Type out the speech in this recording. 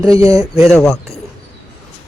இன்றைய வேதவாக்கு.